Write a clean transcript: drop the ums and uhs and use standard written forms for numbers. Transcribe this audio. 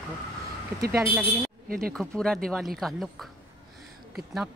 कितनी प्यारी लग रही है ना। ये देखो पूरा दिवाली का लुक कितना।